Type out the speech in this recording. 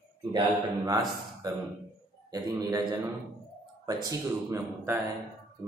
की डाल पर निवास करूं। यदि मेरा जन्म पक्षी के रूप में होता है तो।